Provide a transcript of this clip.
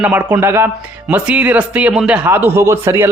ಮಾಡಿಕೊಂಡಾಗ ಮಸೀದಿ ರಸ್ತೆಯ ಮುಂದೆ ಹಾದು ಹೋಗೋದು ಸರಿಯಲ್ಲ.